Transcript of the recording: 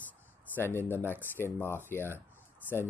Send in the Mexican Mafia. Send